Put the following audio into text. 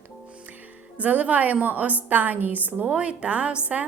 Заливаємо останній слой та все.